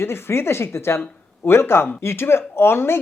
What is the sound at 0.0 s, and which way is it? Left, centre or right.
Speech, left.